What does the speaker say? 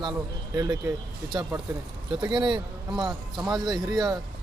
ನಾನು ಹೇಳಲಿಕ್ಕೆ ಇಚ್ಛೆಪಡ್ತೀನಿ. ಜೊತೆಗೇ ನಮ್ಮ ಸಮಾಜದ ಹಿರಿಯ.